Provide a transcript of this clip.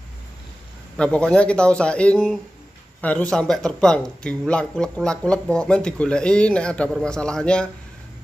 Nah, pokoknya kita usahain harus sampai terbang, diulang ulek-ulek-ulek, pokoknya digoleki nek ada permasalahannya.